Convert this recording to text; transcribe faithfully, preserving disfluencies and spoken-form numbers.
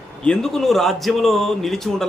ఎందుకు నువ్వు రాజ్యంలో నిలిచి ఉండ?